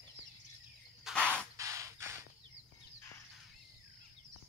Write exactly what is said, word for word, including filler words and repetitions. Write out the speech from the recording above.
(no speech)